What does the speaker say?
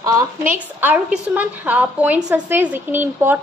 Next আৰু কিছুমান points আছে যিখিনি ইম্পৰ্টেণ্ট।